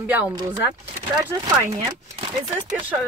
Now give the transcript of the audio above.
Białą bluzę. Także fajnie. Więc to jest pierwsza.